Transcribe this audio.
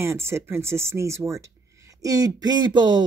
Said Princess Sneezewort. Eat people,